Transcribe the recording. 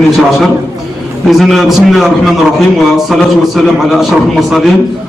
12. إذن بسم الله الرحمن الرحيم، والصلاة والسلام على أشرف المرسلين.